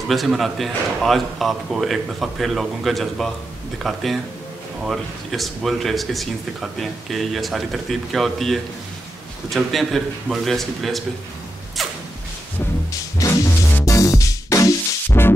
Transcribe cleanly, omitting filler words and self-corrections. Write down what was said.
जज्बे से मनाते हैं। तो आज आपको एक दफ़ा फिर लोगों का जज्बा दिखाते हैं और इस बुल रेस के सीन्स दिखाते हैं कि यह सारी तरतीब क्या होती है। तो चलते हैं फिर बुल रेस की प्लेस पे।